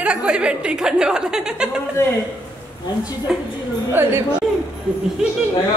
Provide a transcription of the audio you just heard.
मेरा कोई वेट नहीं करने वाला है। अरे।